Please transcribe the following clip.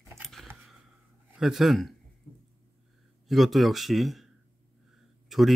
하여튼 이것도 역시 조리.